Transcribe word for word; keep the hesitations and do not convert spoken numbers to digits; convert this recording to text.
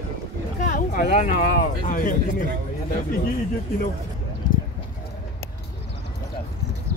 Alana wao.